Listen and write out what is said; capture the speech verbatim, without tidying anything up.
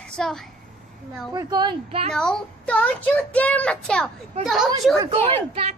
So No. we're going back. No, don't you dare, Mateo. Don't We're going, you dare. we're going back.